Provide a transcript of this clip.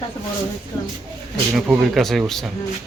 কাছে বড় হয়েছিলাম। ওই জন্য ফুপির কাছে উঠছেন। হ্যাঁ।